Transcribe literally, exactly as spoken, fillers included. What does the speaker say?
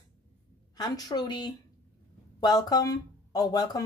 I'm Trudy. Welcome or welcome.